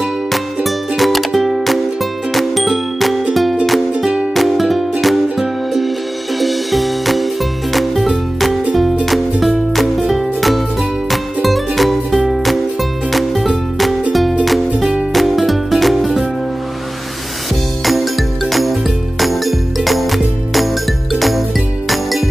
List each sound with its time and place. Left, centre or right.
0.7 s music: centre
2.3 s ding: centre
4.0 s music: centre
4.3 s music: centre
17.8 s music: centre